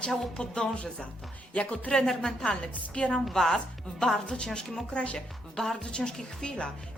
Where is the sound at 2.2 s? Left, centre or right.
Left.